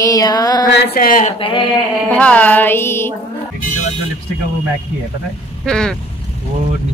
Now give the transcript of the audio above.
भाई। जो लिपस्टिक है वो मैक की है, पता है? वो।